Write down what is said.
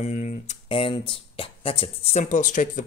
And yeah, that's it. Simple, straight to the